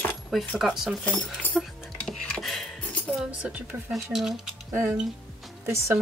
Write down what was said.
We forgot something. Oh, I'm such a professional. There's some